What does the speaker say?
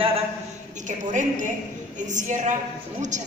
Y que por ende encierra muchas.